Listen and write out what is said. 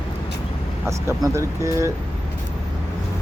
আজকে আপনাদেরকে।